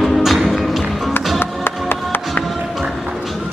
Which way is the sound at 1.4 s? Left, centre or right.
Left.